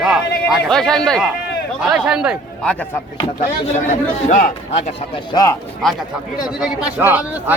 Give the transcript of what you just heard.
ওই শাহিন ভাই, ওই শাহিন ভাই। আগে 2600, 2600, আগে 2700, আগে 2600, 2600।